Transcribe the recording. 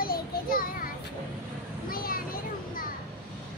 लेके जाओ यहाँ से, मैं यहाँ नहीं रहूँगा.